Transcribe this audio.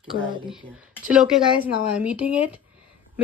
कोई बात नहीं। चलो okay guys, now I am eating it.